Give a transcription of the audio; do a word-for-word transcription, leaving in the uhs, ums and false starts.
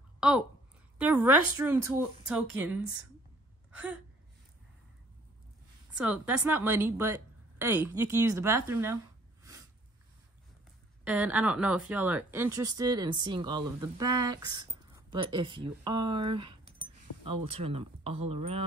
Oh, they're restroom to- tokens. So that's not money, but hey, you can use the bathroom now. And I don't know if y'all are interested in seeing all of the backs, but if you are, I will turn them all around.